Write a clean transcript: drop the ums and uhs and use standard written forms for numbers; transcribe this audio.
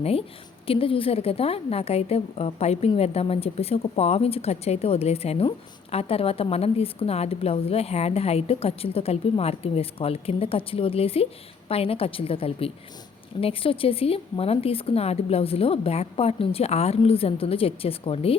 కింద చూసారు కదా, నాకైతే పైపింగ్ వేద్దామని చెప్పేసి ఒక పావించు ఖర్చు అయితే వదిలేశాను. ఆ తర్వాత మనం తీసుకున్న ఆది బ్లౌజ్లో హ్యాండ్ హైట్ ఖర్చులతో కలిపి మార్కింగ్ వేసుకోవాలి. కింద ఖర్చులు వదిలేసి పైన ఖర్చులతో కలిపి. నెక్స్ట్ వచ్చేసి మనం తీసుకున్న ఆది బ్లౌజ్లో బ్యాక్ పార్ట్ నుంచి ఆర్మ్ లూజ్ ఎంత ఉందో చెక్ చేసుకోండి.